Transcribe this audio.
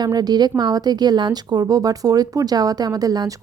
আমরা ডিরেক্ট মাওয়াতে গিয়ে লাঞ্চ করব, বাট ফরিদপুর যাওয়াতে আমাদের লাঞ্চ।